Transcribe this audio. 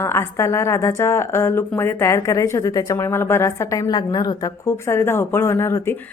आस्थाला राधाच्या लुकमध्ये तयार करायची होती, त्याच्यामुळे मला बराचसा टाईम लागणार होता, खूप सारी धावपळ होणार होती.